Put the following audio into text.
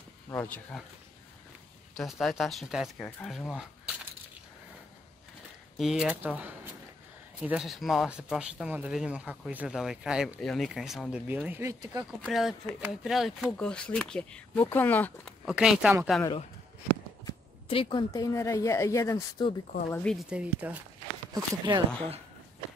Rođaka. To je taj tačne tetke, da kažemo. I eto, i došli smo malo da se prošetamo da vidimo kako izgleda ovaj kraj, jer nikad nismo ovde bili. Vidite kako prelep ugao slike. Bukvalno, okreni tamo kameru. Tri kontejnera, jedan stub i kola. Vidite vi to. Kako to prelepo. Da.